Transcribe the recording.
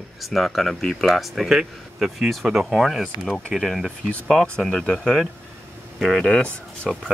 It's not gonna be blasting. Okay, the fuse for the horn is located in the fuse box under the hood. Here it is. So press